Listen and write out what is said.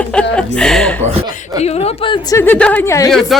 Європа. Європа ще не доганяє. Ні,